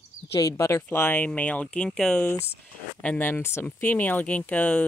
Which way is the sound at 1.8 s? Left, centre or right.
Centre.